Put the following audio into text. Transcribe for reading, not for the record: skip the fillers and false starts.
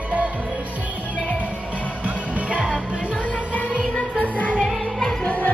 美味しいね。カップの中に残されたこの。